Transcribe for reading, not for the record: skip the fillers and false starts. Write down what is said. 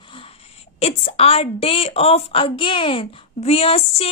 It's our day off again. We are